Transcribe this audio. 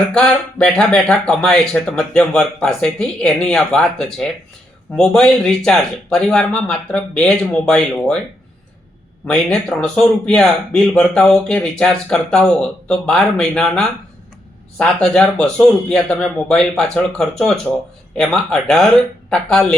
સરકાર બેઠા બેઠા કમાય છે તો મધ્યમ વર્ગ પાસેથી, એની આ વાત છે. મોબાઈલ રિચાર્જ, પરિવારમાં માત્ર બે જ મોબાઈલ હોય, મહિને 300 રૂપિયા બિલ ભરતા હો કે રિચાર્જ કરતા હો તો 12 મહિનાના 7200 રૂપિયા તમે મોબાઈલ પાછળ ખર્ચો છો. એમાં 18%.